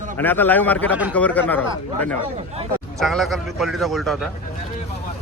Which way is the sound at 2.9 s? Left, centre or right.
Centre.